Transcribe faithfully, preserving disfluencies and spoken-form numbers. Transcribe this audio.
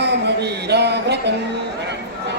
వీరావ్రతం.